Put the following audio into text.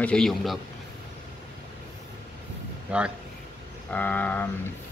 Mới sử dụng được. Rồi.